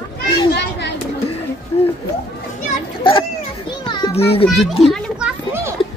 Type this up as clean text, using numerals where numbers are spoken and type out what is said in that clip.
دقيقة جدي.